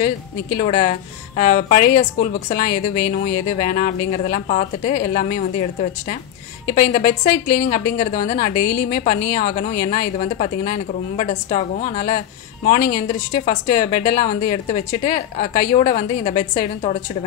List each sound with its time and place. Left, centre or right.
0.6 s a woman's voice: left